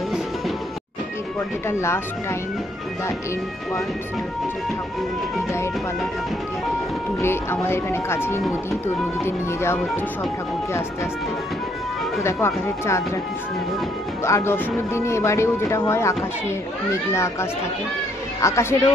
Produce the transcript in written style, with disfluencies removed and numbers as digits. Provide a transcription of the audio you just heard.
এরপর যেটা last time, the end part, সেটা হচ্ছে ঠাকুর বিদায়ের পালা। ঠাকুরকে তুলে আমাদের এখানে কাছেই নদী, তো নদীতে নিয়ে যাওয়া হচ্ছে সব ঠাকুরকে আস্তে আস্তে। তো দেখো আকাশের চাঁদটা কি সুন্দর। আর দশমীর দিনে এবারেও যেটা হয়, আকাশের মেঘলা আকাশ থাকে, আকাশেরও।